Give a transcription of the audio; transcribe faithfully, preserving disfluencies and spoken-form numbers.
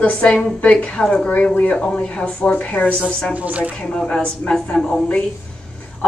The same big category, we only have four pairs of samples that came up as methamp only.